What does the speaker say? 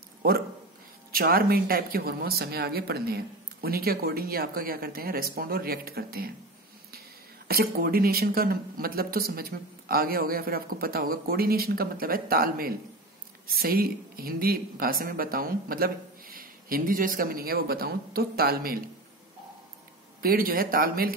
और चार main type के हार्मोन्स हमें आगे पढ़ने हैं, उन्हीं के अकॉर्डिंग ये आपका क्या करते हैं, रेस्पॉन्ड और रिएक्ट करते हैं। अच्छा, कोऑर्डिनेशन का मतलब तो समझ में आ गया होगा या फिर आपको पता होगा। कोऑर्डिनेशन का मतलब है तालमेल। सही हिंदी भाषा में बताऊं, मतलब हिंदी जो इसका मीनिंग है वो बताऊं तो तालमेल। पेड़ जो है तालमेल।